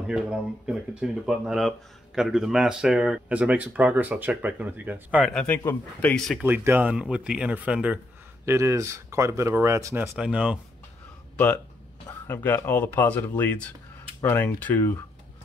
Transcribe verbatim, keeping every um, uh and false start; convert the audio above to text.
Here that I'm gonna continue to button that up. Got to do the mass air. As I make some progress, I'll check back in with you guys. All right, I think I'm basically done with the inner fender. It is quite a bit of a rat's nest, I know, but I've got all the positive leads running to